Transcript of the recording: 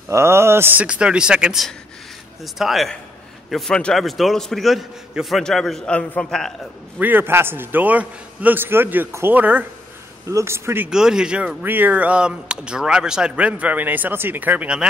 6 30 seconds. This tire. Your front driver's door looks pretty good. Your front driver's rear passenger door looks good. Your quarter looks pretty good. Here's your rear driver's side rim, very nice. I don't see any curbing on that.